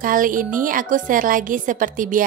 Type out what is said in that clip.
Kali ini aku share lagi seperti biasa.